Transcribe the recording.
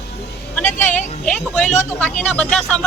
અને ત્યાં એક બોલ્યો તો બાકીના બધા સાંભળ.